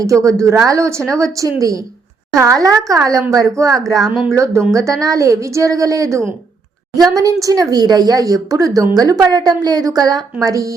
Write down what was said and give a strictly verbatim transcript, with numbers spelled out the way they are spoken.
ఒక దురాలోచన వచ్చింది. చాలా కాలం వరకు ఆ గ్రామంలో దొంగతనాలేవి జరగలేదు. గమనించిన వీరయ్య, ఎప్పుడు దొంగలు పడటం లేదు కదా, మరి.